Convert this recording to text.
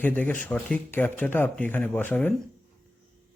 দেখে সঠিক ক্যাপচাটা আপনি এখানে বসাবেন।